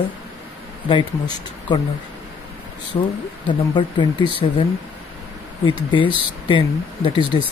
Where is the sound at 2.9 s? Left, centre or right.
Left.